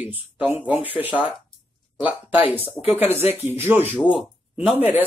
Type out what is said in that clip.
Isso. Então vamos fechar. Thaísa, o que eu quero dizer aqui, Jojo não merece.